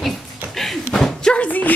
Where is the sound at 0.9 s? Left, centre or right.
Centre.